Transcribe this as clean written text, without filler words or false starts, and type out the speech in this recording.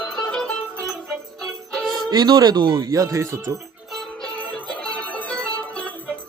이 노래도 얘한테 있었죠?